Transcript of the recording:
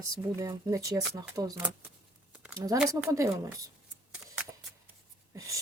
Буде нечесна, хто знає. А зараз ми подивимось.